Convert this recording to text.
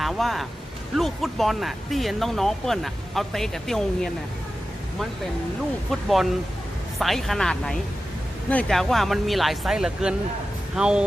ามว่าลูกฟุตบอลน่ะ ตี้น้องๆ เปิ้นน่ะ เอาเตะกั๋นตี้โฮงเฮียนน่ะ มันเป๋นลูกฟุตบอลไซส์ขนาดไหน เนื่องจากว่ามันมีหลายไซส์เหลือเกิน เฮา